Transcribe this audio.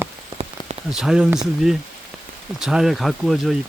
자연숲이 잘 가꾸어져 있고.